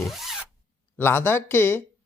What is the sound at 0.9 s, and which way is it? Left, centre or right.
Speech, left.